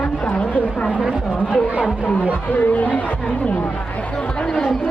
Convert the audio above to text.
ตั้งเสาเทคานชั้นสองปูคอนกรีตพื้นชั้นหนึ่ง ตั้งเนิน